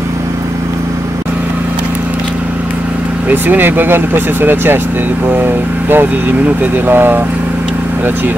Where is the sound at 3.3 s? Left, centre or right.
Right.